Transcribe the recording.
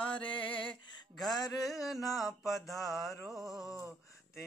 घर ना पधारो।